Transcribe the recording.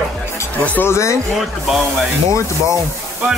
Gostoso, hein? Muito bom, velho. Muito bom.